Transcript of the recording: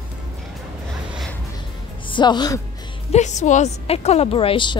So this was a collaboration.